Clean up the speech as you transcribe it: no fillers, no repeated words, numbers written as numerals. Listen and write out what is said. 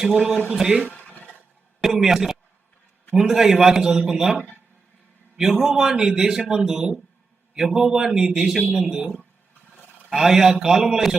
చివరి వరకు ముందుగా ఈ వాక్యం చదువుకుందాం. యెహోవా నీ దేశమందు ఆయా కాలముల.